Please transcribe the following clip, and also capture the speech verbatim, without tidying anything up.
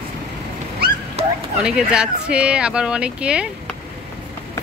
অনেকে যাচ্ছে, আবার অনেকে।